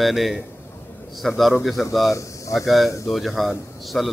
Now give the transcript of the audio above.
मैंने सरदारों के सरदार आका दो जहान।